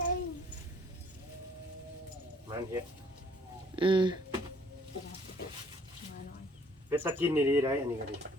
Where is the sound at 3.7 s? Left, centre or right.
Centre.